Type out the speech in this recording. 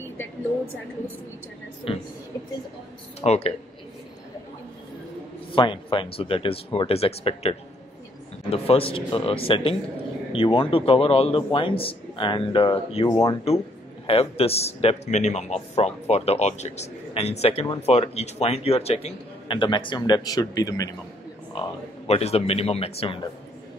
That nodes are close to each other. So it is also Okay. Fine, fine. So that is what is expected. Yeah. In the first setting, you want to cover all the points and you want to have this depth minimum for the objects. And in second one, for each point you are checking, and the maximum depth should be the minimum. What is the minimum maximum depth?